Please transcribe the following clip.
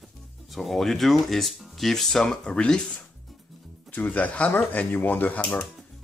So all you do is give some relief to that hammer, and you want the hammer